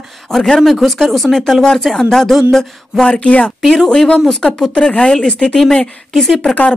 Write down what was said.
और घर में घुसकर उसने तलवार से अंधाधुंध वार किया। पीरू एवं उसका पुत्र घायल स्थिति में किसी प्रकार।